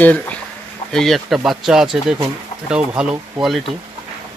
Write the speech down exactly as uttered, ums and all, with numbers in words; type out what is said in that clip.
এর এই একটা বাচ্চা আছে দেখুন, এটাও ভালো কোয়ালিটি।